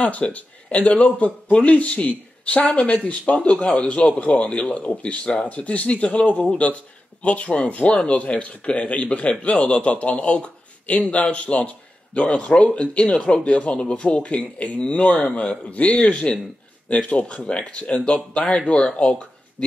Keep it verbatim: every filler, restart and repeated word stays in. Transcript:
Het. En daar lopen politie samen met die spandoekhouders lopen gewoon die, op die straat. Het is niet te geloven hoe dat, wat voor een vorm dat heeft gekregen. En je begrijpt wel dat dat dan ook in Duitsland door een groot, in een groot deel van de bevolking enorme weerzin heeft opgewekt. En dat daardoor ook